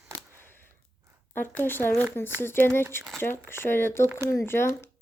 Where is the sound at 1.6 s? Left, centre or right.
Left.